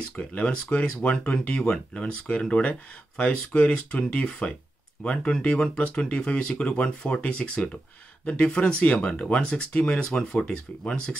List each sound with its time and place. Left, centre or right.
0.1 s speech: left